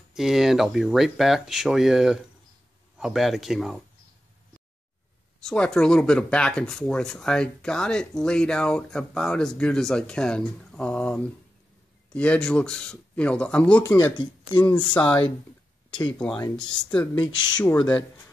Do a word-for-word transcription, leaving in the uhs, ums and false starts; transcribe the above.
And I'll be right back to show you how bad it came out. So after a little bit of back and forth, I got it laid out about as good as I can. Um, the edge looks, you know, the, I'm looking at the inside tape line just to make sure that